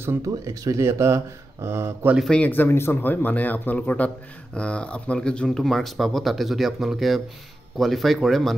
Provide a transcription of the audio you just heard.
Actually এটা qualifying examination হয়, মানে আপোনালোকৰ তাত আপোনালোকে যোনটো মাৰ্কছ পাব, তাতে যদি আপোনালোকে কোৱালিফাই কৰে, মানে।